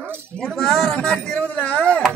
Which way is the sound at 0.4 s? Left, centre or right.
Centre.